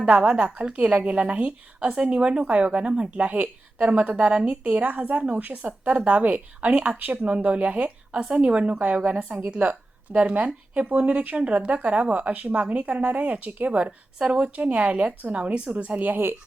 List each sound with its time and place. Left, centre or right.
0.0 s speech: right